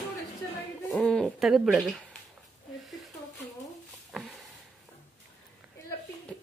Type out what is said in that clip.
ತೆಗೆದ್ಬಿಡೋದು.